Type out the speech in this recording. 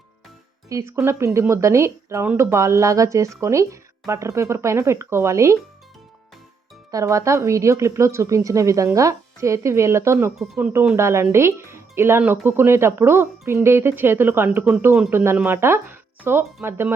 తీసుకున్న పిండి ముద్దని రౌండ్ బాల్ లాగా చేసుకొని బటర్ పేపర్ పైన పెట్టుకోవాలి. తర్వాత వీడియో క్లిప్లో చూపించిన విధంగా చేతి వేళ్ళతో నొక్కుకుంటూ ఉండాలండి. ఇలా నొక్కుకునేటప్పుడు పిండి అయితే చేతులకు అంటుకుంటూ ఉంటుందన్నమాట. సో మధ్య